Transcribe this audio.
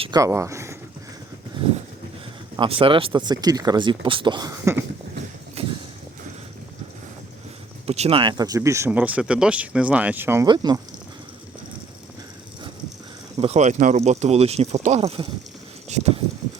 Цікаво. А все решта це кілька разів по 100. Починає так вже більше моросити дощик, не знаю, чи вам видно. Виходять на роботу вуличні фотографи.